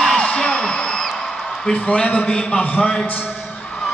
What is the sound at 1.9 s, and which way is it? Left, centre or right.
Speech, left.